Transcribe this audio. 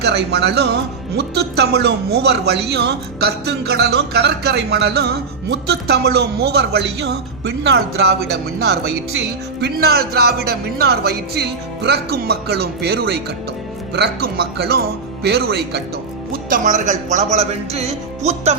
கடற்கரை மணலும் முத்துத்தமிழும் மூவர் வழியும், கத்துங்கடலும் கடற்கரை மணலும் முத்துத்தமிழும் மூவர் வழியும், பின்னால் திராவிட மின்னார் வயிற்றில், பின்னால் திராவிட மின்னார் வயிற்றில் பிறக்கும் மக்களும் பேருரை கட்டும், பிறக்கும் மக்களும் பேருரை கட்டும். பூத்த மலர்கள் பளபளவென்று பூத்த.